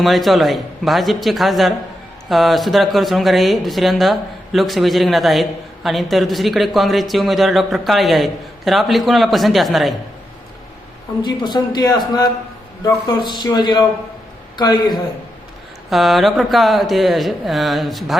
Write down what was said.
धुमाळी चालू आहे. भाजपचे खासदार सुधाकर शृंगारे हे दुसऱ्यांदा लोकसभेच्या रिंगणात आहेत आणि तर दुसरीकडे काँग्रेसचे उमेदवार डॉक्टर काळगे आहेत. तर आपली कोणाला पसंती असणार आहे? आमची पसंती असणार डॉक्टर शिवाजीराव काळगे साहेब. डॉक्टर का ते.